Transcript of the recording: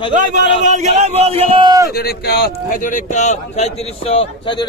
ওই বড় বল গেল, বল গেল। 3700।